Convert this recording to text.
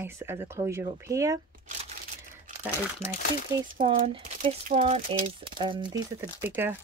Nice as a closure up here. That is my suitcase one. This one is, these are the bigger